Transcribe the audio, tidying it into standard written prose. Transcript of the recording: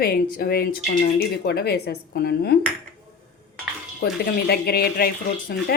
వేయించుకున్నాను. ఇవి కూడా వేసేసుకున్నాను. కొద్దిగా మీ దగ్గర ఏ డ్రై ఫ్రూట్స్ ఉంటే.